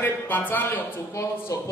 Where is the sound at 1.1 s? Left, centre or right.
Left.